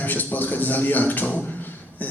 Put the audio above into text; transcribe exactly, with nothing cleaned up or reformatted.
Się spotkać z Ali Akczą.